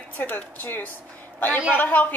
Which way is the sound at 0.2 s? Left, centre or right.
Left.